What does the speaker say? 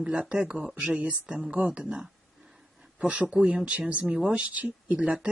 Dlatego, że jestem godna. Poszukuję Cię z miłości i dlatego,